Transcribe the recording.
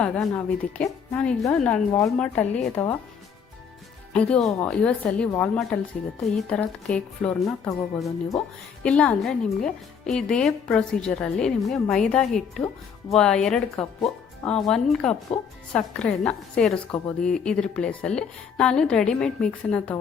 ಆಗ ನಾವು ಇದಕ್ಕೆ ನಾನು ವಾಲ್ಮಾರ್ಟಲ್ಲಿ ಅಥವಾ ಇದು US ಅಲ್ಲಿ ವಾಲ್ಮಾರ್ಟಲ್ಲಿ ಸಿಗುತ್ತೆ, ಈ ಥರ ಕೇಕ್ ಫ್ಲೋರ್ನ ತೊಗೋಬೋದು ನೀವು. ಇಲ್ಲ ಅಂದರೆ ನಿಮಗೆ ಇದೇ ಪ್ರೊಸೀಜರಲ್ಲಿ ನಿಮಗೆ ಮೈದಾ ಹಿಟ್ಟು 2 ಕಪ್ಪು, 1 ಕಪ್ಪು ಸಕ್ಕರೆನ ಸೇರಿಸ್ಕೋಬೋದು. ಇದ್ರ ಪ್ಲೇಸಲ್ಲಿ ನಾನು ರೆಡಿಮೇಡ್ ಮಿಕ್ಸನ್ನು.